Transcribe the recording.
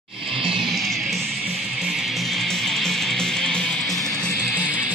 (no speech)